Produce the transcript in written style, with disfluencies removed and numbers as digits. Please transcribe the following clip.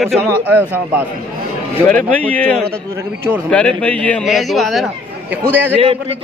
उसामा बात प्यारे भाई ये दूसरे के भी चोर। प्यारे भाई ये हमारा दोस्त है ना, ये खुद ऐसे काम करता।